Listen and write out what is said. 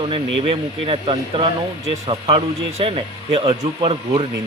નેવે મૂકીને તંત્રનું જે સફાળું જે છે ને એ હજુ પર ઘોર.